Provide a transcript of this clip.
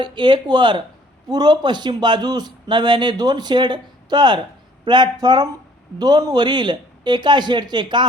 1वर पूर्व पश्चिम बाजूस नव्याने दोन शेड तर प्लॅटफॉर्म 2वरील एका शेडचे काम.